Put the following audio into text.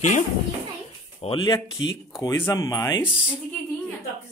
Olha que coisa mais...